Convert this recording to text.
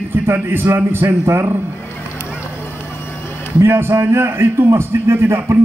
Kita di Islamic Center, biasanya itu masjidnya tidak penuh.